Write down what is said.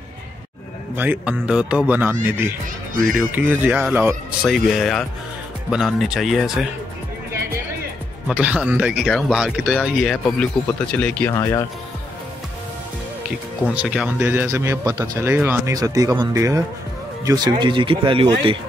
भाई अंदर तो बनाने दी वीडियो की यार, सही भी है यार, बनानी चाहिए ऐसे, मतलब अंदर की क्या हूँ बाहर की तो यार ये है, पब्लिक को पता चले कि हाँ यार कि कौन सा क्या मंदिर है। जैसे मुझे पता चले रानी सती का मंदिर है जो शिव जी की पहली होती।